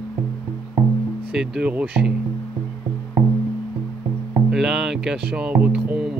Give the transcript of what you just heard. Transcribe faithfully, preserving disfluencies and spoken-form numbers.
Ces deux rochers, l'un cachant votre ombre.